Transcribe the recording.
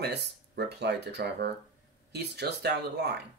Thomas, replied the driver. He's just down the line.